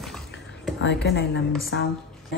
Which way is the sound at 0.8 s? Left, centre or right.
Left.